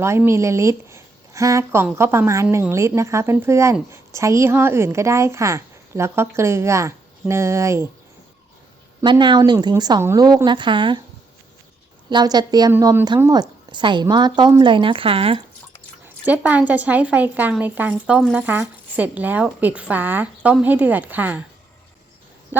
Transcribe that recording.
200 มิลลิลิตร 5 กล่องก็ประมาณ 1 ลิตรนะคะเพื่อนๆ ใช้ยี่ห้ออื่นก็ได้ค่ะ แล้วก็เกลือ เนย มะนาว 1-2 ลูกนะคะ เราจะเตรียมนมทั้งหมดใส่หม้อต้มเลยนะคะ เจ๊ปานจะใช้ไฟกลางในการต้มนะคะ เสร็จแล้วปิดฝาต้มให้เดือดค่ะ